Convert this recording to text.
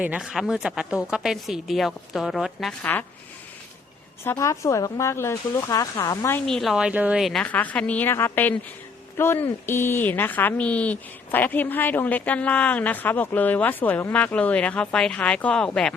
นะคะ มือจับประตูก็เป็นสีเดียวกับตัวรถนะคะ สภาพสวยมากๆเลยคุณลูกค้าขาไม่มีรอยเลยนะคะคันนี้นะคะเป็น รุ่น E นะคะ มีไฟทับทิมให้ดวงเล็กด้านล่างนะคะ บอกเลยว่าสวยมากๆเลยนะคะ ไฟท้ายก็ออกแบบ